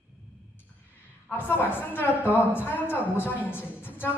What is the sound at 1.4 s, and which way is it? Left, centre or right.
A woman's voice, left.